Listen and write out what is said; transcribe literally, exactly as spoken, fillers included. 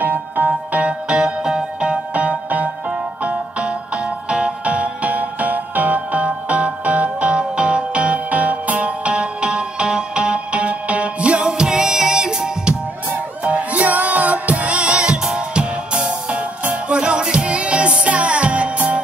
You're mean, you're bad, but on the inside.